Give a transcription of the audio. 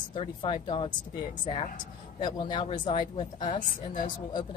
35 dogs to be exact, that will now reside with us, and those will open